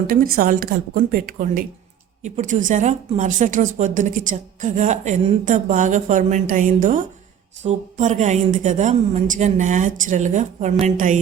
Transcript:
ఉంటే మీరు సాల్ట్ కలుపుకొని పెట్టుకోండి. ఇప్పుడు చూసారా, మరుసటి రోజు పొద్దునకి చక్కగా ఎంత బాగా ఫర్మెంట్ అయిందో, సూపర్గా అయింది కదా, మంచిగా న్యాచురల్గా ఫర్మెంట్ అయ్యి.